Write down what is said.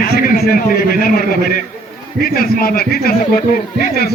ಶಿಕ್ಷಕರಿಗೆ ಸೇರಿಸ್ತೀವಿ, ಬೇಜಾರು ಮಾಡ್ಕೋಬೇಡಿ. ಟೀಚರ್ಸ್ ಮಾತ್ರ ಟೀಚರ್ಸ್ ಕೊಟ್ಟು ಟೀಚರ್ಸ್.